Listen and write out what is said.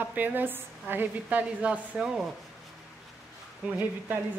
Apenas a revitalização, ó, com revitalização.